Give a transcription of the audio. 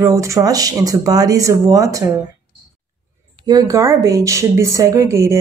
Throw trash into bodies of water. Your garbage should be segregated.